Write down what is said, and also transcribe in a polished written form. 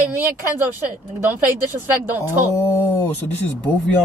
Me and Kenzo shit. Don't play disrespect, don't talk. Oh, so this is both y'all.